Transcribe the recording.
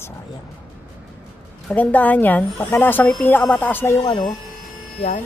Sayang. Kagandahan yan, pagka nasa may pinakamataas na yung ano, yan.